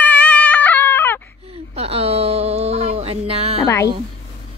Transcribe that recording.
Uh-oh, and now. Bye-bye.